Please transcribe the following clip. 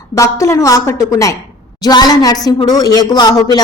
భక్తులను ఆకట్టుకున్నాయి. జ్వాల నరసింహుడు ఎగువ అహోబిల.